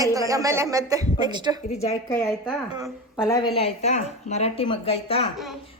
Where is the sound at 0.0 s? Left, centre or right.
Centre.